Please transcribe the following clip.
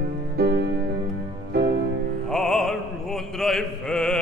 A Londra è.